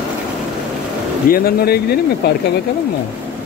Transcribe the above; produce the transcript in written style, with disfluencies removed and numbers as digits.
Viyana'nın oraya gidelim mi? Parka bakalım mı?